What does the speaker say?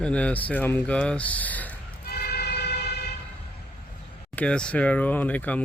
এখানে আছে আম গাছ, আছে আরো অনেক আম।